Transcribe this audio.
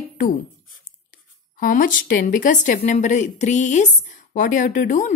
2. How much? 10, because step number 3 is what you have to do?